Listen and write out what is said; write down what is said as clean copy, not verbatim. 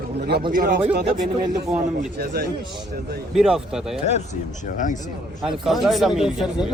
Bir haftada benim 50 puanım gitti. Bir haftada ya. Hepsiymiş ya, hangisiymiş? Hani kazayla mı ilgili?